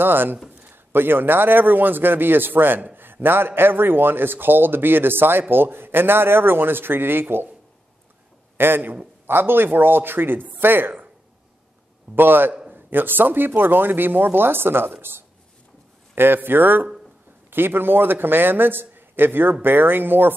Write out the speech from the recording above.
Son, but not everyone's going to be his friend. Not everyone is called to be a disciple, and not everyone is treated equal. And I believe we're all treated fair, but some people are going to be more blessed than others. If you're keeping more of the commandments, if you're bearing more